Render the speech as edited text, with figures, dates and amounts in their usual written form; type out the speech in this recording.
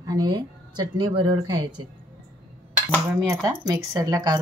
आणि चटणी बरोबर खायचे. मग मी आता मिक्सरला काढून.